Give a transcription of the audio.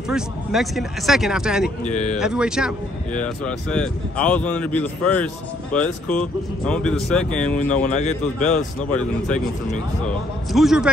First Mexican, second after Andy. Yeah. Heavyweight champ. Yeah, that's what I said. I was wanting to be the first, but it's cool. I'm gonna be the second. You know, when I get those belts, nobody's gonna take them from me. So, who's your